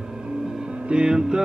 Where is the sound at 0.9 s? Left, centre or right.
Centre.